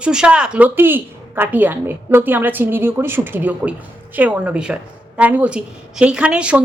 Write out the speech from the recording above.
শাক, লতি কাটিয়ে আনবে। লতি আমরা চিংড়ি দিয়েও করি, শুটকি দিয়েও করি, সে অন্য বিষয়। তাই আমি বলছি সেইখানে।